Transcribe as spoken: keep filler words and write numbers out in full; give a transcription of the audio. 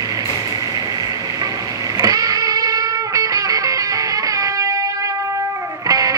(no speech)